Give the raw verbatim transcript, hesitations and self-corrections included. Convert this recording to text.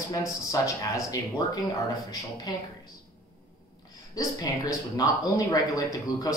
Such as a working artificial pancreas. This pancreas would not only regulate the glucose